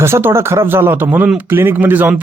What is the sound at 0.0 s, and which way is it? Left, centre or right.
Speech, right.